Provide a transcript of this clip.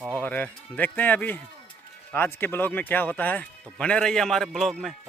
और देखते हैं अभी आज के ब्लॉग में क्या होता है, तो बने रहिए हमारे ब्लॉग में।